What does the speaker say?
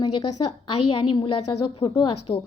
म्हणजे कसं आई आणि मुलाचा जो फोटो असतो.